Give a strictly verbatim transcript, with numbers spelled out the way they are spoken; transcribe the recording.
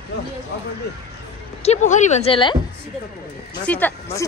के पोखरी भन्छ यसलाई? सीता।